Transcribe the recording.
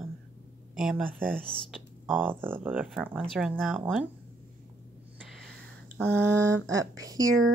Amethyst, all the little different ones are in that one. Up here